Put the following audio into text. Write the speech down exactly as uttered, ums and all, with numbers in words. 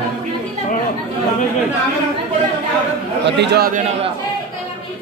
પતિ જવાબ એના.